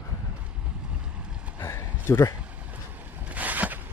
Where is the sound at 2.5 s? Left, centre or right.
Right.